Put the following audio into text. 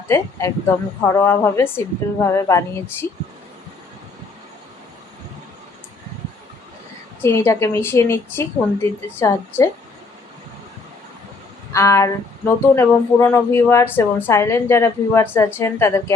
একদম ঘরোয়াভাবে সিম্পলভাবে বানিয়েছি। চিনিটাকে মিশিয়ে নিচ্ছি খুন্তির সাহায্যে। আর নতুন এবং পুরনো ভিউয়ার্স এবং সাইলেন্ট যারা ভিউয়ার্স আছেন তাদেরকে।